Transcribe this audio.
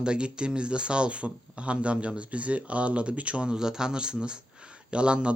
Gittiğimizde sağ olsun Hamdi amcamız bizi ağırladı. Birçoğunuz da tanırsınız. Yalanla.